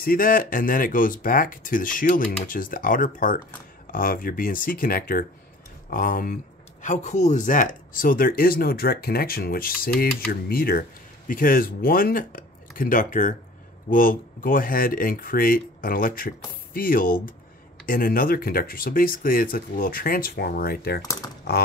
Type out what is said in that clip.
See that? And then it goes back to the shielding, which is the outer part of your BNC connector. How cool is that? So there is no direct connection, which saves your meter, because one conductor will go ahead and create an electric field in another conductor. So basically it's like a little transformer right there.